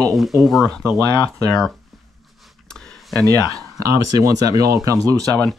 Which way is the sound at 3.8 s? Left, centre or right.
Right.